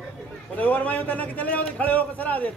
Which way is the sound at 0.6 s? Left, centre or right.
Left.